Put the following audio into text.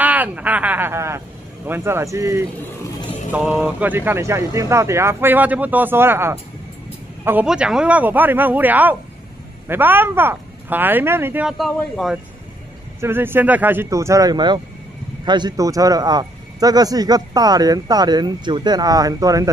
哈哈哈哈。我们再来去走过去看一下，一定到底啊！废话就不多说了啊！啊，我不讲废话，我怕你们无聊。没办法，牌面一定要到位啊，是不是？现在开始堵车了，有没有？开始堵车了啊！这个是一个大连酒店啊，很多人的。